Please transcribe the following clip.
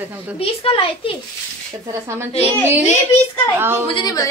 20 का लाई थी। କେତେ ସାରା ସାମାନ, ଚାଉମିନ। ये 20 का लाई थी। मुझे नहीं पता।